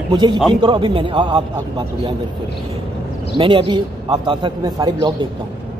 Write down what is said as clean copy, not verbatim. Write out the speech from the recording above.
मुझे यकीन करो, अभी मैंने आपकी बात हो गई, मैंने अभी आफ्ताब साहब के मैं सारे ब्लॉग देखता हूँ।